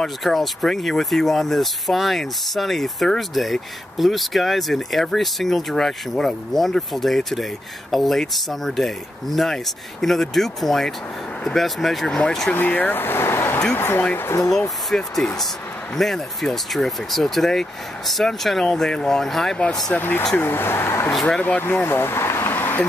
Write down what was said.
Carl Spring here with you on this fine sunny Thursday. Blue skies in every single direction. What a wonderful day today. A late summer day. Nice. You know, the dew point, the best measure of moisture in the air, dew point in the low 50s. Man, that feels terrific. So today, sunshine all day long, high about 72, which is right about normal. And